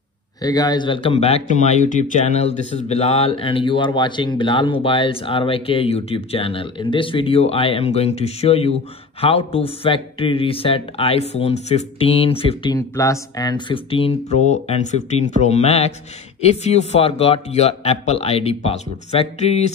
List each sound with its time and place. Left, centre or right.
0.4 s speech: centre